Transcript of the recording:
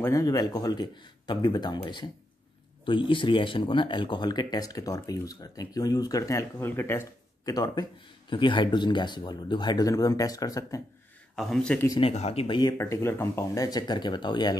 ना जब अल्कोहल के, तब भी बताऊंगा इसे। तो इस रिएक्शन को ना अल्कोहल के टेस्ट के तौर पे यूज़ करते हैं। क्यों यूज़ करते हैं अल्कोहल के टेस्ट के तौर पे? क्योंकि hydrogen gas evolve होती है। देखो हाइड्रोजन को हम टेस्ट कर सकते हैं। अब हमसे किसी ने कहा कि भाई ये पर्टिकुलर कंपाउंड है, चेक करके बताओ ये।